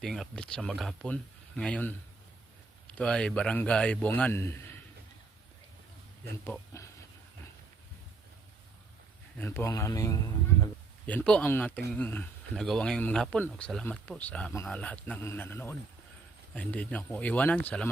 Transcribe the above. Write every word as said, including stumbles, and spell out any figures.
Ating update sa maghapon. Ngayon, ito ay Barangay Buangan. Yan po. Yan po ang aming yan po ang ating nagawa ngayong maghapon. Salamat po sa mga lahat ng nanonood. Ay, hindi niyo ako iwanan. Salamat.